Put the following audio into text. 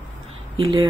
Или.